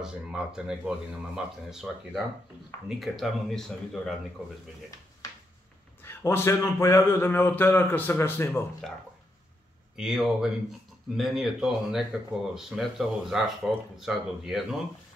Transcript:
Maltene godinama, maltene svaki dan, nikad tamo nisam video radnika obezbeđenja. On se jednom pojavio da me otera kad sam ga snimao. Tako je. I meni je to nekako smetalo, zašto, otkud sad odjednom.